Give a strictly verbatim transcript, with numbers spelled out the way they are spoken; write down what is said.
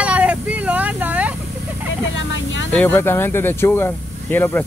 La de filo anda, ¿ves? Desde la mañana. Y supuestamente de Sugar. Y lo prestó.